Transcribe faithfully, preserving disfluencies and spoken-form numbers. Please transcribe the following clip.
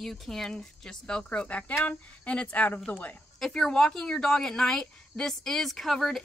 You can just Velcro it back down and it's out of the way. If you're walking your dog at night, this is covered.